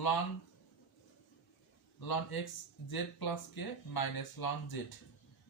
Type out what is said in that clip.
Ln x z plus k minus ln z.